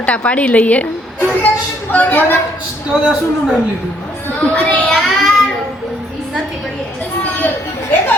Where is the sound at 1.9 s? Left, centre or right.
Left.